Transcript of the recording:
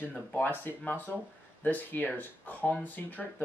In the bicep muscle, this here is concentric.